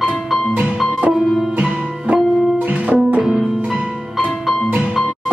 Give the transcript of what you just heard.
(no speech)